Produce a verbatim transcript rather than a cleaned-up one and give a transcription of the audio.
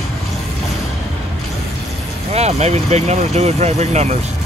Well, maybe the big numbers do attract big numbers.